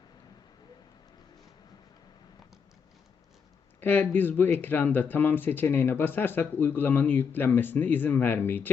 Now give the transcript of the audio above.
Eğer biz bu ekranda tamam seçeneğine basarsak uygulamanın yüklenmesine izin vermeyecek.